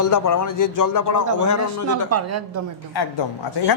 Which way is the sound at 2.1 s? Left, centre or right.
Right.